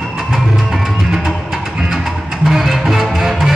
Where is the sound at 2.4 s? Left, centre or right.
Centre.